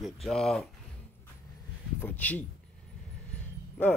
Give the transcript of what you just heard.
Good job for cheap. Not.